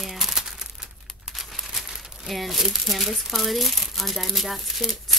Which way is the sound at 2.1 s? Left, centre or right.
Centre.